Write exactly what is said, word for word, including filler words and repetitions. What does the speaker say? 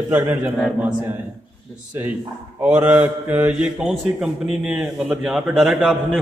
Pregnant जानवर वहाँ से आए हैं, सही। और ये कौन सी कंपनी ने, मतलब यहाँ पे डायरेक्ट आपने?